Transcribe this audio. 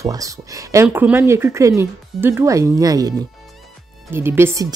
Toa so. Nkuruma no yɛtwitwa ni, dodoɔ a yɛnyaeɛ ni. Yɛde bɛsi.